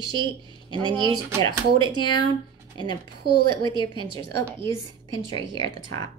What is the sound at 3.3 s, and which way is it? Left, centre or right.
Speech, left.